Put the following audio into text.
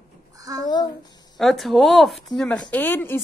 Hoofd. Het hoofd. Nummer 1 is.